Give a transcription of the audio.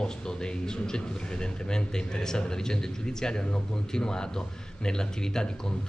Dei soggetti precedentemente interessati alla vicenda giudiziaria hanno continuato nell'attività di controllo.